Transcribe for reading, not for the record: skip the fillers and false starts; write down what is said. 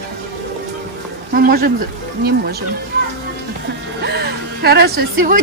Мы можем... Не можем. Хорошо, сегодня.